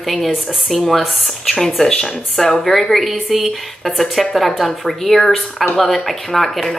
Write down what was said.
Is a seamless transition. So very, very easy. That's a tip that I've done for years. I love it. I cannot get enough.